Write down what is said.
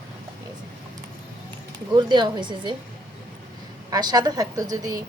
গুড় দেওয়া হয়েছে যে, আর সাদা থাকতো যদি।